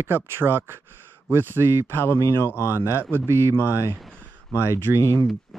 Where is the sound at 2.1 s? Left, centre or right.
Left.